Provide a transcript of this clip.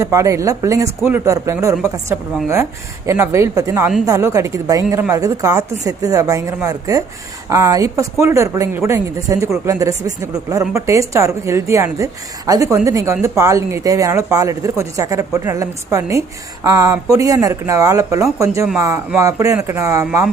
பாடம் இல்லை. பிள்ளைங்க ஸ்கூல் விட்டு வர பிள்ளைங்க கூட ரொம்ப கஷ்டப்படுவாங்க. ஏன்னா வெயில் பார்த்தீங்கன்னா அந்த அளவுக்கு அடிக்குது, பயங்கரமாக இருக்குது. காற்றும் சேர்த்து பயங்கரமாக இருக்குது. இப்போ ஸ்கூல் விட்டு வர பிள்ளைங்களுக்கு கூட நீங்கள் இதை செஞ்சு கொடுக்கலாம், இந்த ரெசிபி செஞ்சு கொடுக்கலாம். ரொம்ப டேஸ்ட்டாக இருக்கும், ஹெல்த்தியானது. அதுக்கு வந்து நீங்கள் வந்து பால், நீங்கள் தேவையான அளவு பால் எடுத்துட்டு கொஞ்சம் சக்கரை போட்டு நல்லா மிக்ஸ் பண்ணி பொடியாக நறுக்கின வாழைப்பழம், கொஞ்சம் பொடியாக நறுக்கின.